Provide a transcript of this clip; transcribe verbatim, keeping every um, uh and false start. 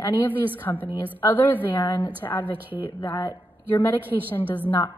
Any of these companies other than to advocate that your medication does not